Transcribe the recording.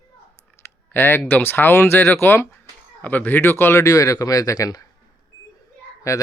একদম সাউন্ড যেরকম, আবার ভিডিও কোয়ালিটিও এরকম। এই দেখেন।